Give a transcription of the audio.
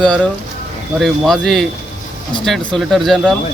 గారు మరియు మాజీ assistant solicitor general.